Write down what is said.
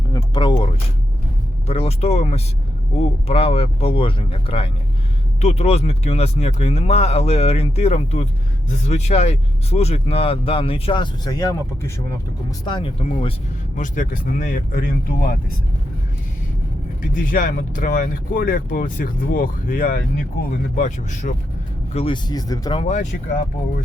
Праворуч. Перелаштовуємось у праве положення крайнє. Тут розмітки у нас ніякої нема, але орієнтиром тут зазвичай служить на даний час оця яма, поки що вона в такому стані, тому ось можете якось на неї орієнтуватися. Під'їжджаємо до трамвайних колій, по цих двох я ніколи не бачив, щоб колись їздив трамвайчик, а по